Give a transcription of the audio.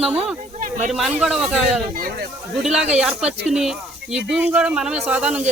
మరి మనం కూడా ఒక గుడిలాగా ఏర్పరచుకుని ఈ భూమి కూడా మనమే స్వాధీనం.